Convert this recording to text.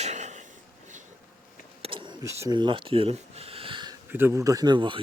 Bismillah diyelim. Bir de buradakine bir bakayım.